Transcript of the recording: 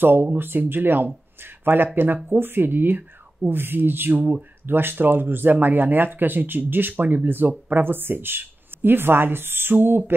Sol no signo de Leão. Vale a pena conferir o vídeo do astrólogo José Maria Neto que a gente disponibilizou para vocês. E vale super